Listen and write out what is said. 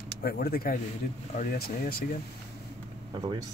Wait, what did the guy do? He did RDS and AS again? I believe so.